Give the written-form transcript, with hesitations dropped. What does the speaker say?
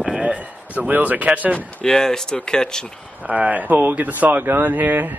Alright, the wheels are catching? Yeah, they're still catching. Alright, well, we'll get the saw going here.